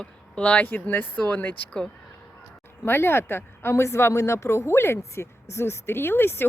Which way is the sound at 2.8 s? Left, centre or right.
Left.